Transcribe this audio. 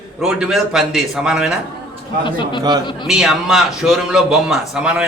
Road మీద పంది సమానమేనా? మీ అమ్మ షోరూంలో బొమ్మ సమానమేనా?